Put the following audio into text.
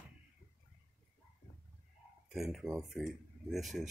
10, 12 feet. This is